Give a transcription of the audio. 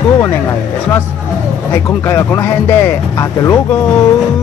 をお願いいたします。はい、今回はこの辺で、 Hasta luego。